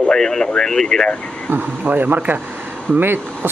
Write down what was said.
Ay u noqdeen ma jiraan. Waaya, marka meyd.